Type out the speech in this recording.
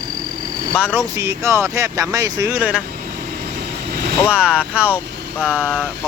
บางโรงสีก็แทบจะไม่ซื้อเลยนะ เพราะว่าข้าว